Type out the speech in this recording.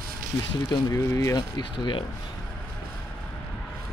Distrito donde yo vivía y estudiaba.